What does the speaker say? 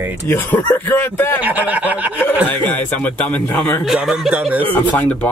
You'll regret that, motherfucker. Hi guys, I'm with Dumb and Dumber. Dumb and Dumbest. I'm flying to Boston.